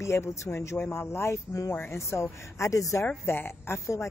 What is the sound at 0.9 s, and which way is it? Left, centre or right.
A woman's voice, left.